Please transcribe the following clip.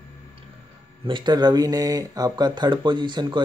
Mister Ravi ने आपका third position को।